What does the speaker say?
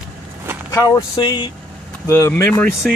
Power seat, the memory seat.